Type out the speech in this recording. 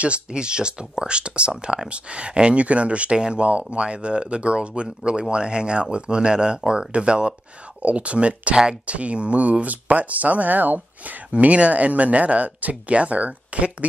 He's just the worst sometimes. And you can understand why the girls wouldn't really want to hang out with Mineta or develop ultimate tag team moves, but somehow Mina and Mineta together kick